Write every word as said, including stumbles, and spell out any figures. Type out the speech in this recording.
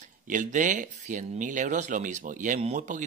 Y el de cien mil euros lo mismo. Y hay muy poquitos.